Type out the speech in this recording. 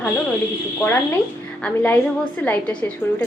ভালো, নইলে কিছু করার নেই। আমি লাইভে বসছি, লাইভটা শেষ করে উঠে।